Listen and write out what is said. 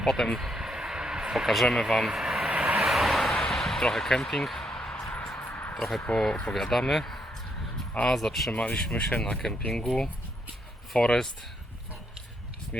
Potem pokażemy Wam trochę kemping, trochę poopowiadamy, a zatrzymaliśmy się na kempingu Forest.